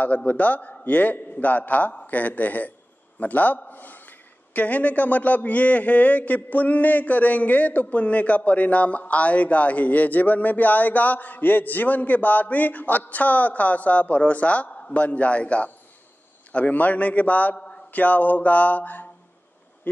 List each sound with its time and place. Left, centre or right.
0.0 s a man's voice: left
17.6 s mantra: centre
17.9 s a man's voice: left